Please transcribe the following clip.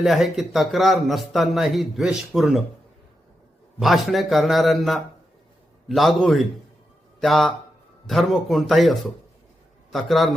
आहे की तक्रार नसतानाही द्वेषपूर्ण भाषणे करणाऱ्यांना लागू होईल, त्या धर्म कोणताही असो, तक्रार.